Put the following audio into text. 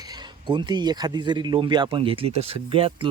कोणतीही एखादी जरी लोंबी आपण घेतली तर सगळ्यात.